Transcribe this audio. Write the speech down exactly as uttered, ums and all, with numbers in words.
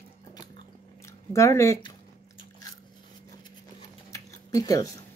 Garlic. Pickles.